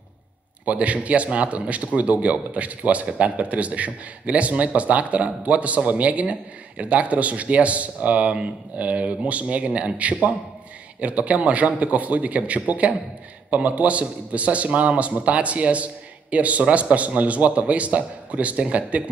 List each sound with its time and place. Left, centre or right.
0.7 s speech: right